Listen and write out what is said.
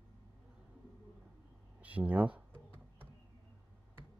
Junior.